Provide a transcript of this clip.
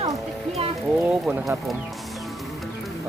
โอ้ พุ่นนะครับผม